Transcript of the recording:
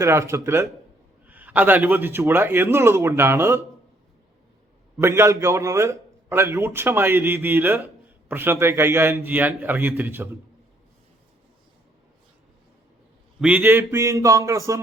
രാഷ്ട്രത്തിൽ അത് അനുവദിച്ചുകൂടാ എന്നുള്ളത് കൊണ്ടാണ് ബംഗാൾ ഗവർണർ വളരെ രൂക്ഷമായ രീതിയിൽ പ്രശ്നത്തെ കൈകാര്യം ചെയ്യാൻ ഇറങ്ങിത്തിരിച്ചത്. BJPയും കോൺഗ്രസും.